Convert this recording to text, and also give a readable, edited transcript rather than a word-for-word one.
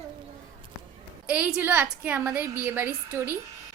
এই ছিল আজকে আমাদের বিয়েবাড়ির স্টোরি।